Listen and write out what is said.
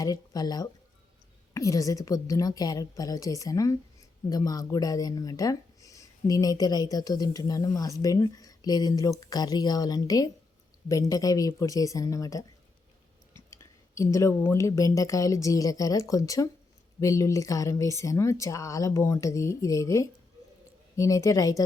Carrot pulao. ఈరోజైతే పొద్దున carrot pulao చేశాను. ఇంకా మాకు కూడా అదే అనమాట. నేనైతే రైతాతో తింటున్నాను. మా హస్బెండ్ లేదు ఇందులో కర్రీ కావాలంటే బెండకాయ వేపుడు చేశాను అనమాట. ఇందులో ఓన్లీ బెండకాయలు, జీలకర్ర, కొంచెం వెల్లుల్లి కారం వేసాను. చాలా బాగుంటుంది ఇదైతే. నేనైతే రైతా.